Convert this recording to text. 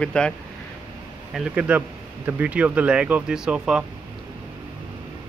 With that. And look at the beauty of the leg of this sofa.